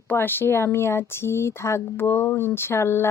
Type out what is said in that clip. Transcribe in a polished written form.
পাশে আমি আছি, থাকবো ইনশাল্লাহ।